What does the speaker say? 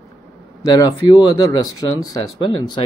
There are few other restaurants as well inside.